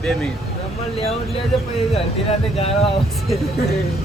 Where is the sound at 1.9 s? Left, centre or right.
Left.